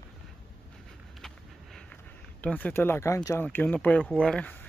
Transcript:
Entonces esta es la cancha que uno puede jugar.